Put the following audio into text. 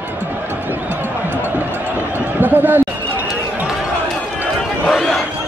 Tafadhali.